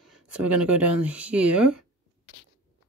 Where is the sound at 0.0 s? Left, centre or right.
Centre.